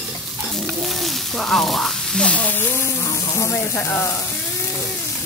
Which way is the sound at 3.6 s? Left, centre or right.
Left.